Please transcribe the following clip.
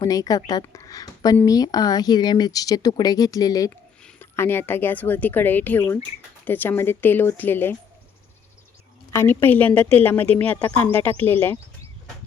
करतात, पण मी हिरव्या मिरचीचे तुकडे घेतलेले आहेत. आणि आता गॅसवरती कढई ठेवून त्याच्यामध्ये तेल ओतलेले आहे आणि पहिल्यांदा तेलामध्ये मी आता कांदा टाकलेला आहे.